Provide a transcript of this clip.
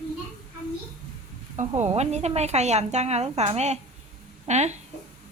โอ้โห วันนี้ทำไมขยันจังอะลูกสาวแม่ ฮะ